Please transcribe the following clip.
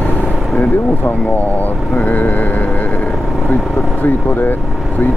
レオンさんが、ツイートで、ツイー